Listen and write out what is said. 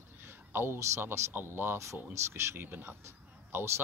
Außer was Allah für uns geschrieben hat. Außer